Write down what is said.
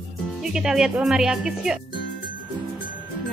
Yuk kita lihat lemari Akis yuk.